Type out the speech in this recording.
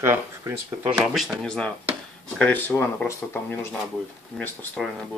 В принципе, тоже обычная, не знаю. Скорее всего, она просто там не нужна будет. Место встроенное будет.